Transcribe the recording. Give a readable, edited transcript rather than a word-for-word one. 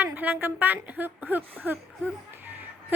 พลังกำปั้นฮึบฮึบฮึบฮึบ